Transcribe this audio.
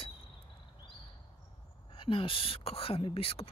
Nasz kochany biskup.